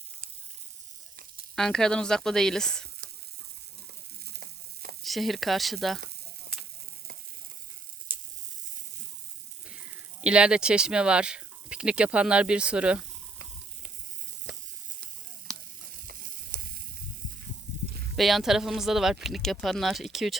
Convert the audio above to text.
Ankara'dan uzakta değiliz. Şehir karşıda. İleride çeşme var. Piknik yapanlar bir sürü. Ve yan tarafımızda da var piknik yapanlar. 2-3.